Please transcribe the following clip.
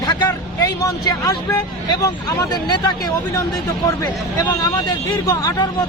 ঢাকার এই মঞ্চে আসবে এবং আমাদের নেতাকে অভিনন্দিত করবে এবং আমাদের দীর্ঘ 18 বছর।